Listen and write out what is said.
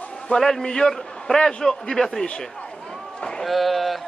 Qual è il miglior pregio di Beatrice?